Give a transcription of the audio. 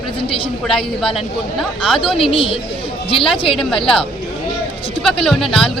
Presentation కూడా ఇవ్వాలనుకుంటున్నా. ఆదోనిని జిల్లా చేయడం వల్ల చుట్టుపక్కల ఉన్న 4